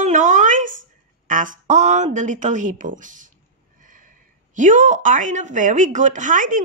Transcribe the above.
Noise? Asked all the little hippos. You are in a very good hiding.